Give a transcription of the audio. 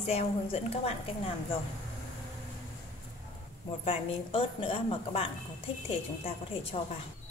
Video hướng dẫn các bạn cách làm rồi. Một vài miếng ớt nữa mà các bạn có thích thì chúng ta có thể cho vào.